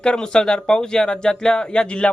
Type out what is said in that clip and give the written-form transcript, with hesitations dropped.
मुसळधार पाऊस या राज्यातल्या या जिल्ह्या.